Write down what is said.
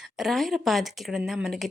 ರಾಯರ ಪಾದುಕೆಗಳನ್ನು ಮನೆಗೆ.